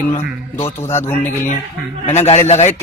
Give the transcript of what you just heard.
में दोस्तों के साथ घूमने के लिए। मैंने गाड़ी लगाई।